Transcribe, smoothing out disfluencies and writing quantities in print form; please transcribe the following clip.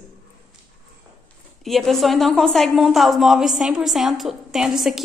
E a pessoa então consegue montar os móveis 100% tendo isso aqui.